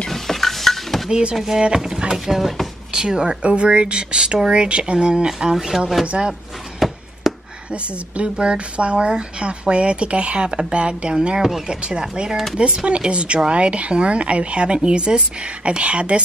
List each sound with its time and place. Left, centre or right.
0.1 s a sound: centre
1.3 s speech: centre
3.4 s speech: right; by 6.0 s centre
6.0 s speech: right
6.8 s a sound: centre
7.7 s speech: right
11.3 s speech: centre
11.7 s speech: right
12.5 s speech: right